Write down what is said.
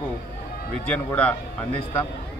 విద్యను కూడా అందిస్తాం.